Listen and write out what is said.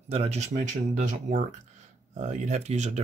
that I just mentioned doesn't work. You'd have to use a